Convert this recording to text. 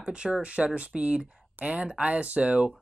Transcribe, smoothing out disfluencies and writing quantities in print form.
Aperture, shutter speed, and ISO.